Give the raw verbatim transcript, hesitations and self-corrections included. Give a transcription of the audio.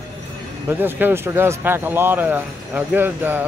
But this coaster does pack a lot of a good uh,